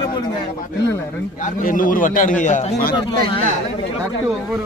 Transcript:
இல்ல இல்ல, ரெண்டு. இன்னும் ஒரு வட்டம் எடுங்கய்யா. தட்டு ஒவ்வொரு.